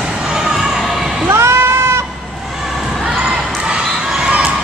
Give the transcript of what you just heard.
Block!